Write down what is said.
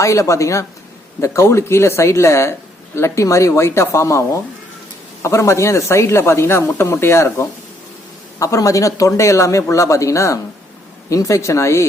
வாயில் பார்த்தீங்கன்னா இந்த கவுளு கீழே சைடில் லட்டி மாதிரி ஒயிட்டாக ஃபார்ம் ஆகும். அப்புறம் பார்த்தீங்கன்னா இந்த சைடில் பார்த்தீங்கன்னா முட்டை முட்டையாக இருக்கும். அப்புறம் பார்த்தீங்கன்னா தொண்டை எல்லாமே ஃபுல்லாக பார்த்தீங்கன்னா இன்ஃபெக்ஷன் ஆகி.